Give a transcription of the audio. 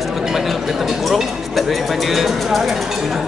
Seperti mana kereta berkurung start daripada 7.